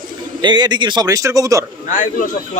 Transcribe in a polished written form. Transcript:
এটি কি সব রেজিস্টার কবুতর? না, এগুলো সব।